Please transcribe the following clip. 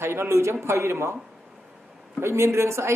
នោះឮចឹងភ័យទៅហ្មងហើយមានរឿងស្អី?